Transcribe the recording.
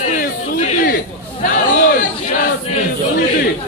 Суды! Долой частные суды!